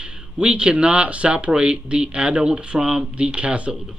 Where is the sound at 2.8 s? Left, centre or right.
Centre.